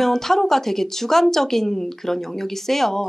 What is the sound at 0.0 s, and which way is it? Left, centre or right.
Speech, centre.